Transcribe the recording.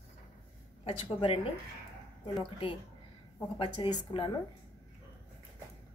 పచ్చి కొబ్బరి అండి, నేను ఒక పచ్చ తీసుకున్నాను.